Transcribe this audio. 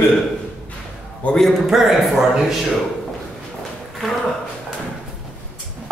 Where we are preparing for our new show. Come on.